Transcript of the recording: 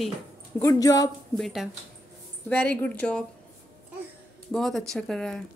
Good job बेटा, very good job, बहुत अच्छा कर रहा है।